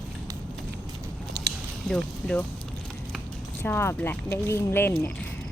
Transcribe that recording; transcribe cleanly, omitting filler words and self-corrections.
ดูดู ชอบแหละได้วิ่งเล่นเนี่ย